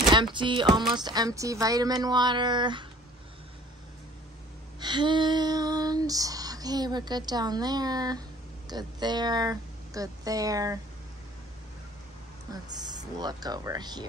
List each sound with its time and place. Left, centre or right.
0.1 s female singing: centre
4.7 s female singing: centre
8.6 s speech: centre
12.7 s female singing: centre